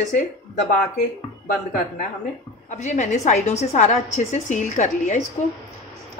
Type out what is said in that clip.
से दबा के बंद करना है हमें। अब ये मैंने साइडों से सारा अच्छे से सील कर लिया इसको।